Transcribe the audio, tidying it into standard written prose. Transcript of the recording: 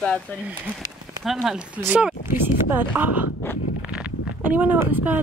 Birds anyway. I don't like Slovenia. Sorry, you see the bird. Oh, anyone know what this bird